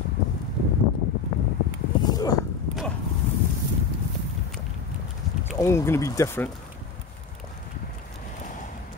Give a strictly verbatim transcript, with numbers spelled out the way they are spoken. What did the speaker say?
It's all gonna be different.